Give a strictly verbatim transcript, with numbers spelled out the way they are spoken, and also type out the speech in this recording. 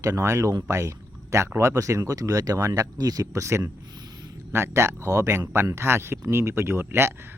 จะน้อยลงไปจาก ร้อยเปอร์เซ็นต์ก็จะเหลือแต่วันสักยี่สิบเปอร์เซ็นต์ นะจะขอแบ่งปันถ้าคลิปนี้มีประโยชน์และ